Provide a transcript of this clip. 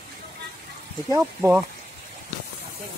Iki apa?